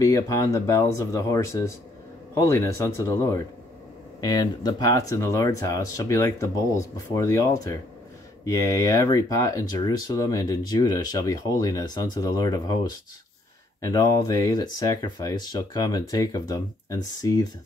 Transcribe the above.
Be upon the bells of the horses, holiness unto the Lord. And the pots in the Lord's house shall be like the bowls before the altar. Yea, every pot in Jerusalem and in Judah shall be holiness unto the Lord of hosts. And all they that sacrifice shall come and take of them, and seethe.